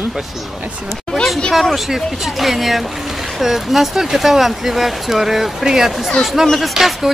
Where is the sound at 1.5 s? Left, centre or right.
Centre.